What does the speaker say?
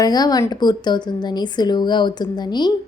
త్వరగా వంట పూర్తవుతుందని, సులువుగా అవుతుందని.